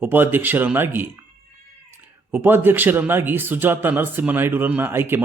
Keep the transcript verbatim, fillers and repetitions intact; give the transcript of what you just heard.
ಉಪಾಧ್ಯಕ್ಷರನ್ನಾಗಿ ಉಪಾಧ್ಯಕ್ಷರನ್ನಾಗಿ ಸುಜಾತ ನರಸಿಂಹನಾಯ್ಡುರನ್ನ ಆಯ್ಕೆ.